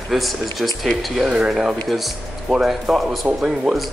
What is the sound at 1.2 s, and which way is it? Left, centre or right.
Speech, centre.